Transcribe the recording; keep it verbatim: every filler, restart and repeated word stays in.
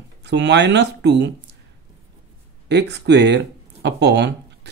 So minus two x square upon.